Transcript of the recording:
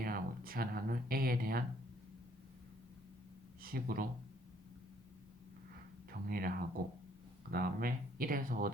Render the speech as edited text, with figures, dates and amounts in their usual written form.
A라고 치환한 후 A에 대한 식으로 정리를 하고, 그 다음에 1에서.